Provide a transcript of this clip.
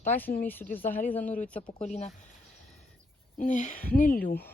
Тайсон мій сюди взагалі занурюється по коліна. Не ллю.